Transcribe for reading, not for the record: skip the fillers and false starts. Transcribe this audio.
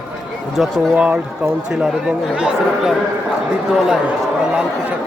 যত ward councillor এবং দেখছেন একটা বিদ্যালয়ে লাল পোশাক।